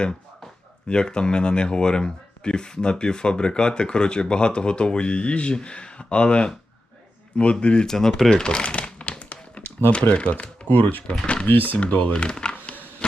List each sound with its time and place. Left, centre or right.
0.9 s speech: centre
7.9 s speech: centre
8.3 s crumpling: centre
9.9 s speech: left
11.4 s speech: left; by 12.5 s centre
12.6 s a sound: left